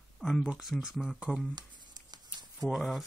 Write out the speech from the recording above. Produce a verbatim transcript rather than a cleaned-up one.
Unboxings mehr kommen. Vorerst.